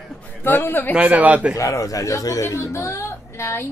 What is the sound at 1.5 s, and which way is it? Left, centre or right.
Speech, left.